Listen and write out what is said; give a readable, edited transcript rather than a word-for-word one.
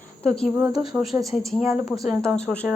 তো কী বলতো, সর্ষে সেই ঝিঙে আলু পোস্ত তো আমার সর্ষের।